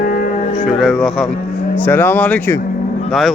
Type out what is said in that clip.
Şöyle bir bakalım. Selamünaleyküm. Dayı.